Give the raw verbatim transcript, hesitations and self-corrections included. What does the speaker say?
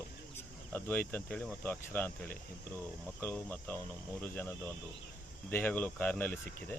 ಅದ್ವೈತ್ ಅಂತೇಳಿ ಮತ್ತು ಅಕ್ಷರ ಅಂತೇಳಿ ಇಬ್ಬರು ಮಕ್ಕಳು ಮತ್ತು ಅವನು ಮೂರು ಜನದ ಒಂದು ದೇಹಗಳು ಕಾರಿನಲ್ಲಿ ಸಿಕ್ಕಿದೆ.